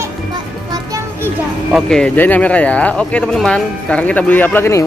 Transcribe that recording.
Yang hijau. Oke, jadi yang merah ya. Oke teman-teman, sekarang kita beli apa lagi nih?